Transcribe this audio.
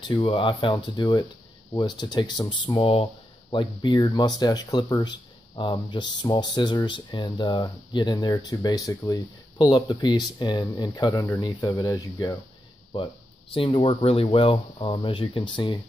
I found to do it was to take some small, like beard mustache clippers, just small scissors, and get in there to basically pull up the piece and cut underneath of it as you go. But seemed to work really well. As you can see,